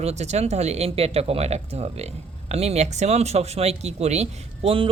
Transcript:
করতে চান তাহলে এম্পিয়ারটা কমায় রাখতে হবে। আমি ম্যাক্সিমাম সবসময় কি করি, 15।